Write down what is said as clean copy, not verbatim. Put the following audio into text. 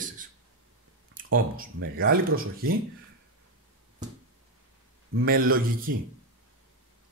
Όμως, μεγάλη προσοχή με λογική.